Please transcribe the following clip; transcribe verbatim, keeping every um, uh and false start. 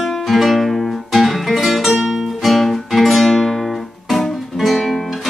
(no speech)